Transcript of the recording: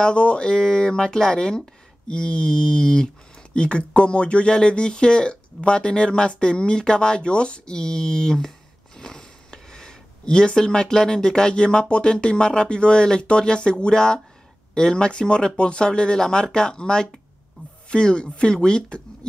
McLaren y como yo ya le dije, va a tener más de 1000 caballos y es el McLaren de calle más potente y más rápido de la historia, asegura el máximo responsable de la marca, Mike Flewitt.